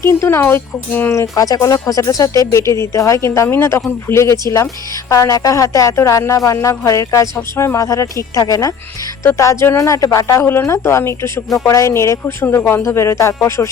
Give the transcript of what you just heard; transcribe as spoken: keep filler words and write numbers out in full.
কিন্তু না ওই কাঁচা কলার খোসাটার সাথে বেটে দিতে হয়, কিন্তু আমি না তখন ভুলে গেছিলাম, কারণ একা হাতে এত রান্না বান্না ঘরের কাজ সবসময় মাথাটা ঠিক থাকে না, তো তার জন্য না একটা বাটা হলো না। তো আমি একটু শুকনো কড়াইয়ে নেড়ে খুব সুন্দর গন্ধ বেরোয়, তারপর সর্ষে।